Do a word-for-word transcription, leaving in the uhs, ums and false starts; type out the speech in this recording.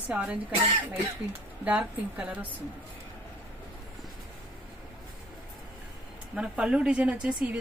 Orange colour, light pink, dark pink colour వస్తుంది. మనకు పళ్ళు డిజైన్ వచ్చేసి ఈ.